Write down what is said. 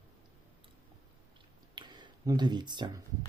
Ну, дивіться.